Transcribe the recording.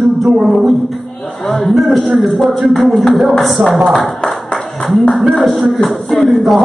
Do during the week. Ministry is what you do when you help somebody. Ministry is feeding the